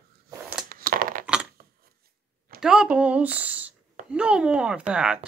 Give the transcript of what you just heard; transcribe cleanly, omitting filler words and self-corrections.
Doubles? No more of that.